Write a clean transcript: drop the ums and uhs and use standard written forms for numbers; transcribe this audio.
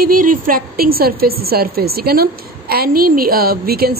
وی ریفریکٹنگ سرفیس، ٹھیک ہے نا، اینی وی کین۔